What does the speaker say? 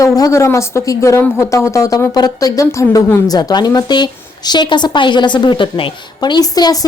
एवढा गरम असतो की गरम होता होता होता मग परत तो एकदम थंड होऊन जातो आणि मग ते शेक असं पाहिजे असं भेटत नाही. पण इस्त्री असेल.